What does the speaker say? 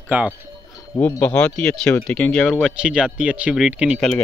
काफ, वो बहुत ही अच्छे होते हैं, क्योंकि अगर वो अच्छी जाति अच्छी ब्रीड के निकल गए।